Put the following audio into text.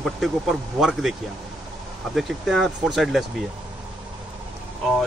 दुपट्टे के ऊपर वर्क देखिए आप देख सकते हैं, four side less भी है। और।